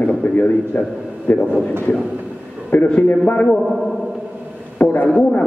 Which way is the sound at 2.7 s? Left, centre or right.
Left.